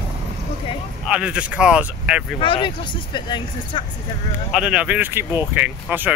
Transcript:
Okay. And there's just cars everywhere. How do we cross this bit then? Because there's taxis everywhere. I don't know, I think just keep walking. I'll show